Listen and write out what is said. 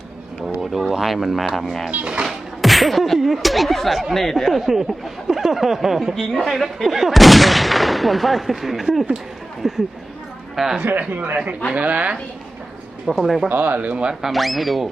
ดูให้มันมาทำงานดู ไอ้สัตว์นี่เดี๋ยว ยิงให้สักที เหมือนไฟ อ่ะ ยิงแล้วนะ วัดความแรงปะ อ๋อลืมวัดความแรงให้ดู